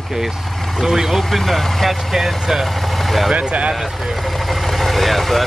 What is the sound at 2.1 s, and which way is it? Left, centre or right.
Speech, centre.